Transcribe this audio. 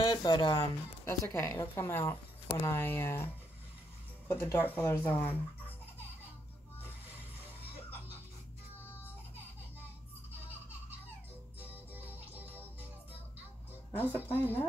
But that's okay. It'll come out when I put the dark colors on. How's it playing that?